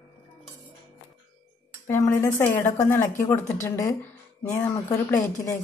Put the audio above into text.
അപ്പോൾ നമ്മളിതിന്റെ സൈഡൊക്കെ ഒന്ന് ഇളക്കി കൊടുത്തിട്ടുണ്ട്. ഇനി നമുക്കൊരു പ്ലേറ്റിലേക്ക്